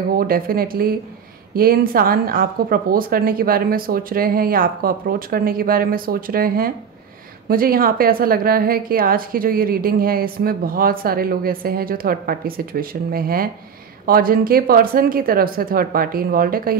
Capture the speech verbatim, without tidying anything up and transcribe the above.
हो, डेफिनेटली ये इंसान आपको प्रपोज करने के बारे में सोच रहे हैं या आपको अप्रोच करने के बारे में सोच रहे हैं। मुझे यहाँ पे ऐसा लग रहा है कि आज की जो ये रीडिंग है इसमें बहुत सारे लोग ऐसे हैं जो third party situation में हैं और जिनके पर्सन की तरफ से third party involve है। कई।